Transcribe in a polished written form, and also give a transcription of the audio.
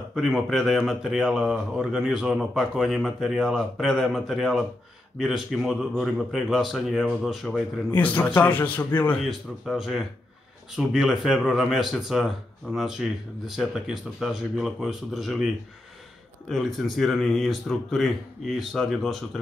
Primopredaja materijala, organizovano pakovanje materijala, predaja materijala biračkim odborima pre glasanja, evo došao ovaj trenutak. Instruktaže su bile. I instruktaže su bile februara meseca, znači desetak instruktaža je bilo koje su držali licencirani instruktori i sad je došao trenutak.